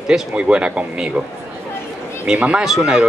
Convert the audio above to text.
Que es muy buena conmigo. Mi mamá es una heroína.